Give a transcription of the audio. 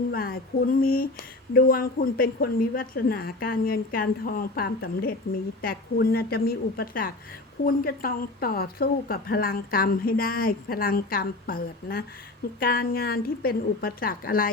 วายคุณมีดวงคุณเป็นคนมีวาสนาการเงินการทองความสำเร็จมี แต่คุณนะจะมีอุปสรรค คุณจะต้องต่อสู้กับพลังกรรมให้ได้ พลังกรรมเปิดนะ การงานที่เป็นอุปสรรคอะไร